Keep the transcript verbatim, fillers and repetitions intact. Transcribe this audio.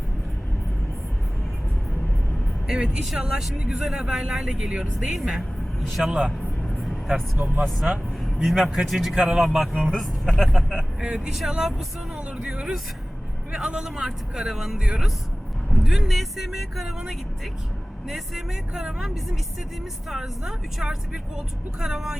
Evet, inşallah şimdi güzel haberlerle geliyoruz, değil mi? İnşallah terslik olmazsa. Bilmem kaçıncı karavan bakmamız. Evet, inşallah bu son olur diyoruz. Ve alalım artık karavanı diyoruz. Dün N S M karavana gittik. N S M karavan bizim istediğimiz tarzda üç artı bir koltuklu karavan.